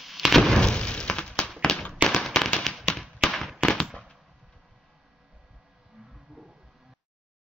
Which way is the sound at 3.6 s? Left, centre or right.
Centre.